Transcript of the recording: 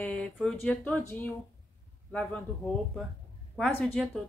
Foi o dia todinho lavando roupa, quase o dia todo.